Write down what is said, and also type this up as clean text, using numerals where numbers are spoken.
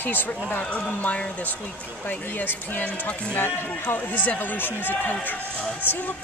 Piece written about Urban Meyer this week by ESPN, talking about how his evolution as a coach. Does he look